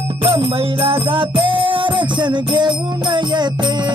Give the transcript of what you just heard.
मुंबईला जाते, आरक्षण घेऊन येते.